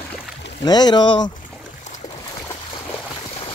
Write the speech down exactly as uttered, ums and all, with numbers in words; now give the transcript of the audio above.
Negro.